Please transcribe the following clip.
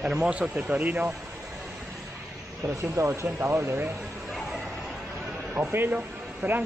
Hermoso este Torino 380W. Copelo, Frank.